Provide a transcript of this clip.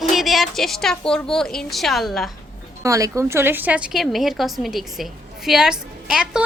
দেওয়ার চেষ্টা করব ইনশাআল্লাহ। আসসালামু আলাইকুম, চলে এসেছে আজকে মেহের কসমেটিক্সে। ফিয়ার্স এত